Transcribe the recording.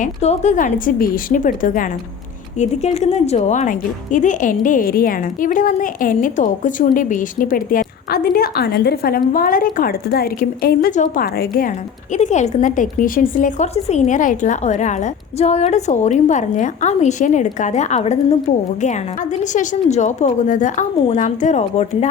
തോക്ക് കാണിച്ച് ഭീഷണിപ്പെടുത്തുകയാണ്. ഇത് കേൾക്കുന്ന ജോ ആണെങ്കിൽ ഇത് എന്റെ ഏരിയയാണ്, ഇവിടെ വന്ന് എന്നെ തോക്ക് ചൂണ്ടി ഭീഷണിപ്പെടുത്തിയാൽ അതിന്റെ അനന്തരഫലം വളരെ കടുത്തതായിരിക്കും എന്ന് ജോ പറയുകയാണ്. ഇത് കേൾക്കുന്ന ടെക്നീഷ്യൻസിലെ കുറച്ച് സീനിയർ ആയിട്ടുള്ള ഒരാൾ ജോയോട് സോറിയും പറഞ്ഞ് ആ മെഷീൻ എടുക്കാതെ അവിടെ നിന്നും പോവുകയാണ്. അതിനുശേഷം ജോ പോകുന്നത് ആ മൂന്നാമത്തെ റോബോട്ടിന്റെ